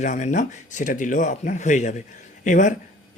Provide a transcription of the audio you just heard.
গ্রামের নাম, সেটা দিলেও আপনার হয়ে যাবে। এবার।